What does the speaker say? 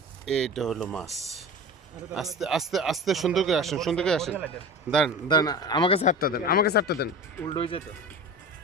এইটা হলো মাছ। আস্তে আস্তে আস্তে সুন্দর করে আসেন, সুন্দর করে আসেন। দাঁড়ান দাঁড়ান, আমার কাছে হাতটা দেন, আমার কাছে হাতটা দেন। উল্টো হয়ে যেত।